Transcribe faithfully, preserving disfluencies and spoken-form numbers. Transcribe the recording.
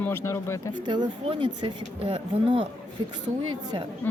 Можна робити? В телефоні це фік- е, воно фіксується.